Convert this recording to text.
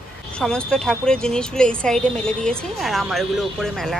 সমস্ত ঠাকুরের জিনিসগুলো এই সাইডে মেলে দিয়েছি, আর আমারগুলো উপরে মেলা।